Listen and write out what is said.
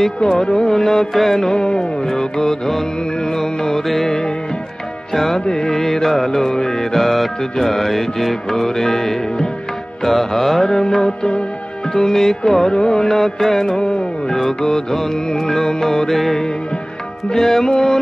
করো না কেন ওগো ধন্য মোরে, চাঁদের আলোয় রাত যায় যে ভোরে, তাহার মতো তুমি করো না কেন ওগো ধন্য মোরে। যেমন।